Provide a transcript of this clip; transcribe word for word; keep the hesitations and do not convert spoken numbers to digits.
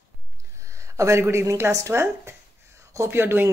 A very good evening, class twelfth. Hope you are doing